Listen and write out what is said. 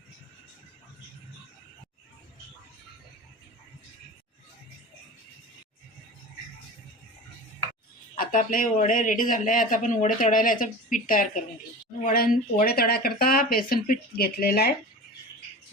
आता आपले वडे रेडी झाले आहे. आता आपण वडे तळायला याचं पीठ तयार करून घेऊ. वडे तळायकरता बेसन पीठ घेतलेलं आहे.